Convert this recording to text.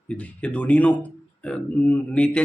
हे दोन्ही नेते.